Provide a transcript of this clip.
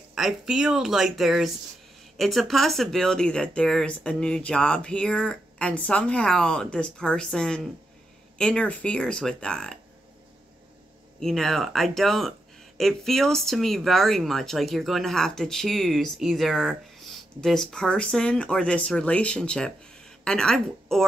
I feel like it's a possibility that there's a new job here, and somehow this person interferes with that. You know, it feels to me very much like you're going to have to choose either this person or this relationship.